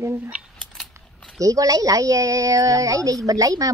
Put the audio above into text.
Chị có lấy lại ấy đi, mình lấy.